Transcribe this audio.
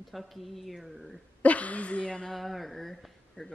Kentucky or Louisiana or.